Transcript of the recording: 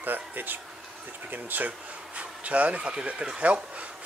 that it's beginning to turn if I give it a bit of help.